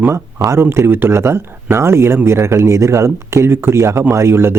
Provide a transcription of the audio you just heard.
ஆர்வம் தெரிவித்துள்ளதால் 4 இளம் வீரர்களின் எதிர்காலம் கேள்விக்குறியாக மாறியுள்ளது.